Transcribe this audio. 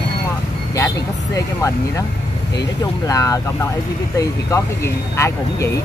trả tiền taxi cho mình gì đó. Thì nói chung là cộng đồng LGBT thì có cái gì ai cũng vậy.